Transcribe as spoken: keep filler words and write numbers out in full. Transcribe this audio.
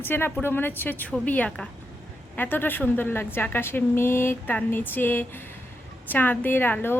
না, পুরো মনে হচ্ছে ছবি আঁকা, এতটা সুন্দর লাগছে। আকাশে মেঘ, তার নিচে চাঁদের আলো।